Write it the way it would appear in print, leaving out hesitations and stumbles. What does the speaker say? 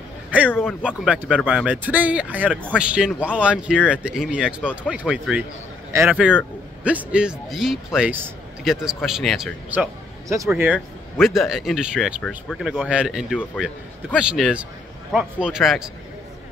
Hey everyone, welcome back to Better Biomed. Today I had a question while I'm here at the AMEexpo 2023, and I figure this is the place to get this question answered. So, since we're here with the industry experts, we're gonna go ahead and do it for you. The question is, front FloTrax